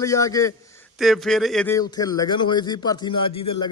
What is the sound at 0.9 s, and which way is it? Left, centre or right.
Speech, centre.